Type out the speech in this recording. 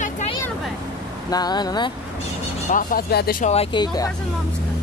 Tá indo, velho? Na Ana, né? Ó, rapaziada, deixa o like aí, cara. Não faz o nome, cara.